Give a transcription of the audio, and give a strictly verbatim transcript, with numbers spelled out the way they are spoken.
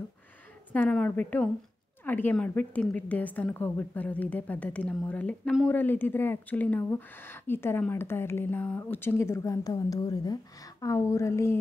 ಸ್ನಾನ ಮಾಡಿಬಿಟ್ಟು ಅಡುಗೆ ಮಾಡಿಬಿಟ್ಟು ತಿಂದ್ಬಿಟ್ಟು ದೇವಸ್ಥಾನಕ್ಕೆ ಹೋಗ್ಬಿಟ್ಟು ಬರೋದು. ಇದೇ ಪದ್ಧತಿ ನಮ್ಮೂರಲ್ಲಿ. ನಮ್ಮೂರಲ್ಲಿ ಇದ್ದಿದ್ದರೆ ಆ್ಯಕ್ಚುಲಿ ನಾವು ಈ ಥರ ಮಾಡ್ತಾ ಇರಲಿಲ್ಲ. ಉಚ್ಚಂಗಿದುರ್ಗ ಅಂತ ಒಂದು ಊರಿದೆ, ಆ ಊರಲ್ಲಿ.